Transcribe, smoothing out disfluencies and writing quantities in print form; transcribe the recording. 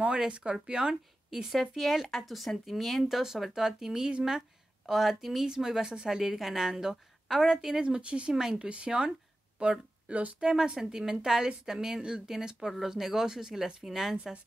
Amor, Escorpión, y sé fiel a tus sentimientos, sobre todo a ti misma o a ti mismo, y vas a salir ganando. Ahora tienes muchísima intuición por los temas sentimentales y también lo tienes por los negocios y las finanzas.